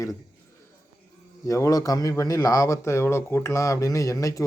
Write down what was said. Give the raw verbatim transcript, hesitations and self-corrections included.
எவ்வளோ கம்மி பண்ணி லாபத்தை எவ்வளோ கூட்டலாம் அப்படின்னு என்றைக்கு.